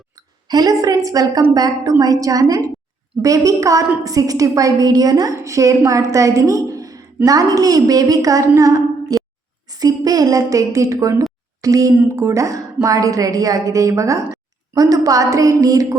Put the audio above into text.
Hello friends, welcome back to my channel. Baby corn 65 ವಿಡಿಯೋನ share ಮಾಡ್ತಾ ಇದ್ದೀನಿ. ನಾನಿಲ್ಲಿ ಬೇಬಿ ಕಾರ್ನ ಸಿಪ್ಪೆ ಎಲ್ಲ ತೆಗೆದಿಟ್ಕೊಂಡು ಕ್ಲೀನ್ ಕೂಡ ಮಾಡಿ ರೆಡಿಯಾಗಿದೆ. ಇವಾಗ ಒಂದು ಪಾತ್ರೆಯಲ್ಲಿ ನೀರು.